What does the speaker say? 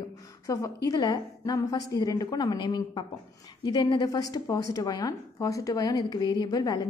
So இதில் நம்ம first இது ரெண்டுக்கும் நம்ம நேமிங் பார்ப்போம். இது என்னது? First positive ion. Positive ion இதுக்கு வேரியபிள்.